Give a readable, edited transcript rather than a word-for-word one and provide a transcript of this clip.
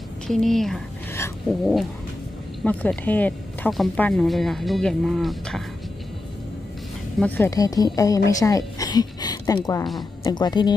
ที่นี่ค่ะ โอ้โห มะเขือเทศเท่ากำปั้นหนูเลยค่ะ ลูกใหญ่มากค่ะ มะเขือเทศที่ เอ้ยไม่ใช่ แตงกวาค่ะแตงกวาที่นี่